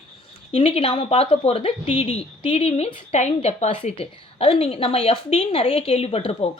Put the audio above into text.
இன்றைக்கி நாம் பார்க்க போகிறது TD. TD means time deposit. அது நீங்கள் நம்ம எஃப்டின்னு நிறைய கேள்விப்பட்டிருப்போம்.